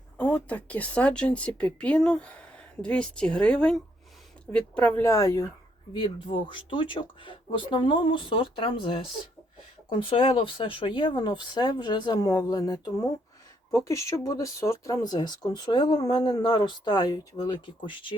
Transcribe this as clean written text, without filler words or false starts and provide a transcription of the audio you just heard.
Отакі саджанці пепіну 200 гривень. Відправляю від двох штучок. В основному сорт Рамзес. Консуело все, що є, воно все вже замовлене. Тому поки що буде сорт Рамзес. Консуело в мене наростають великі кущі.